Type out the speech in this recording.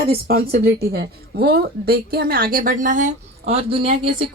Responsibility है, वो देख के हमें आगे बढ़ना है और दुनिया की ऐसी।